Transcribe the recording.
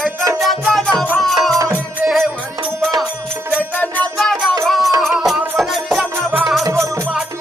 चैतन्याचा गाभा देवरी उभा, चैतन्याचा गाभा पडली प्रभा स्वरूपाची.